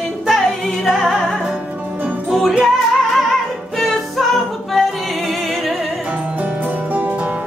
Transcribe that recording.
Inteira, mulher que soube parir.